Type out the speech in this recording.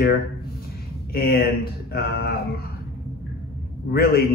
Here, and really